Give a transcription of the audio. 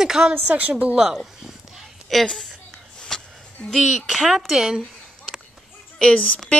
The comment section below if the captain is big.